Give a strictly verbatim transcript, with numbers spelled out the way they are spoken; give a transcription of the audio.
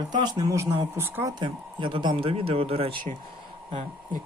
Вольтаж не можна опускати. Я додам до відео, до речі, е,